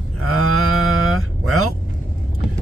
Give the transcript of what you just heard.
Well,